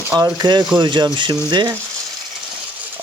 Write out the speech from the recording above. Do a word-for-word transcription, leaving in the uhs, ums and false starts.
Arkaya koyacağım şimdi.